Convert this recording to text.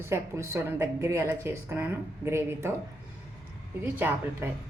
పులుసు చూడండి దగ్గర ఎలా చేసుకున్నాను గ్రేవీతో. ఇది చేపల ఫ్రై.